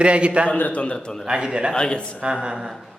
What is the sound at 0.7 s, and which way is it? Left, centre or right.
Speech, left.